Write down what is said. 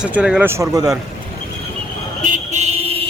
চলে গেল স্বর্গদ্বার।